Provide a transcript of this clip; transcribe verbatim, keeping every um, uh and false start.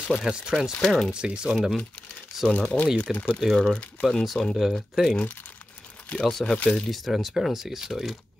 This one has transparencies on them, so not only you can put your buttons on the thing, you also have the, these transparencies, so you,